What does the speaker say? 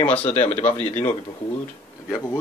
Kameraet sidder der, men det er bare fordi, at lige nu er vi på hovedet. Ja, vi er på hovedet.